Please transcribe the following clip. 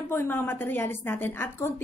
Po yung mga materyales natin at konti.